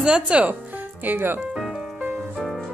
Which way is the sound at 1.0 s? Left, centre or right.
Right.